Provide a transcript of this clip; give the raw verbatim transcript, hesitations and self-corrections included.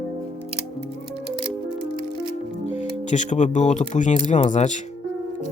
Ciężko by było to później związać.